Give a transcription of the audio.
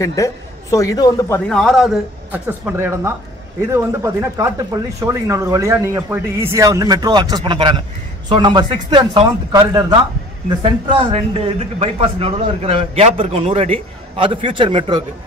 So இது வந்து பார்த்தீங்கன்னா ஆறாவது அக்சஸ் பண்ணுற இடம் தான். இது வந்து பார்த்தீங்கன்னா காட்டுப்பள்ளி சோழிங்கநல்லூர் வழியாக நீங்கள் போயிட்டு ஈஸியாக வந்து மெட்ரோ அக்சஸ் பண்ண போகிறாங்க. ஸோ நம்ம 6th and 7th corridor தான். இந்த சென்ட்ரா ரெண்டு இதுக்கு பைபாஸ் நடுவில் இருக்கிற கேப் இருக்கும் 100 அடி, அது ஃபியூச்சர் மெட்ரோக்கு.